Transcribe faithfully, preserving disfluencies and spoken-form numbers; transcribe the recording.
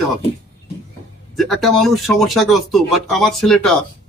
হবে যে একটা মানুষ সমস্যাগ্রস্ত, বাট আমার ছেলেটা।